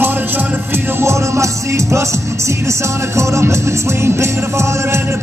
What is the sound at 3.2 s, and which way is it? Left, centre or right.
Music, right.